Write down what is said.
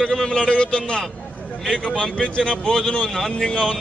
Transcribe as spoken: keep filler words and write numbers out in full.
మిమ్మల్ని అడుగుతున్నా, మీకు పంపించిన భోజనం నాణ్యంగా ఉంది.